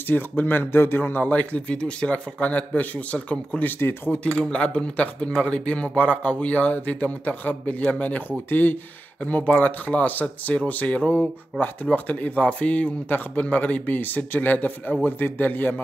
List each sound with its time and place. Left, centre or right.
0.0 s speech: left
1.2 s speech: left
3.6 s speech: left
4.2 s speech: left
9.2 s speech: left